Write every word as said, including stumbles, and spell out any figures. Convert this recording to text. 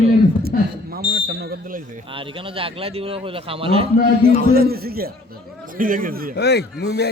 মামুনের টান্না করে দিলাইছে। আর এখানে যে আগলাই দিব কইলে খামালে। আপনারা কিন্তু এই।